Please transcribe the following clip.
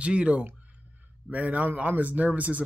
Though. Man, I'm as nervous as a